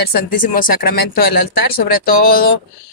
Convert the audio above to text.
El Santísimo Sacramento del altar, sobre todo.